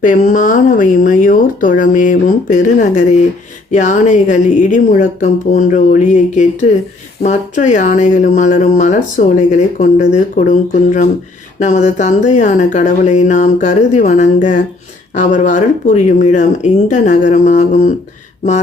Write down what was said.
பெம்மானவை இமையோர் தொழமேவும் பெருநகரே. யானைகள் இடி முழக்கம் போன்ற ஒலியை கேட்டு மற்ற யானைகளும் மலரும் மலர் சோலைகளை கொண்டது கொடுங்குன்றம். நமது தந்தையான கடவுளை நாம் கருதி வணங்க அவர் அருள் புரியும் இடம் இந்த நகரமாகும்.